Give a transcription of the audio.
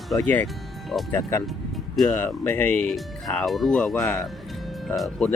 ก็แยกออกจากกันเพื่อไม่ให้ข่าวรั่วว่า คน